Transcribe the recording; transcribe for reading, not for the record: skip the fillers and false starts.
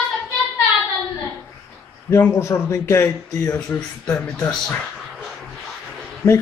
Jonkun sortin keittiösysteemi tässä.